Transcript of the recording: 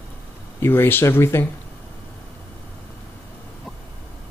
Erase everything.